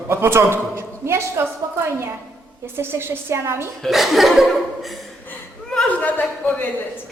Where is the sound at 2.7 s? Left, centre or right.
Right.